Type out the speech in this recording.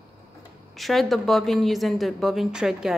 Thread the bobbin using the bobbin thread guide.